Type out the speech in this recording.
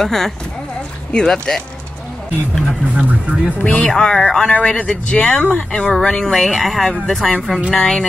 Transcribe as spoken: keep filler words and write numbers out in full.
Huh? You loved it. We are on our way to the gym and we're running late. I have the time from nine.